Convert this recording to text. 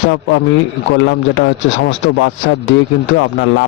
আমি করলাম, যেটা হচ্ছে সমস্ত বাদশাহ দিয়ে কিন্তু আপনার লাভ।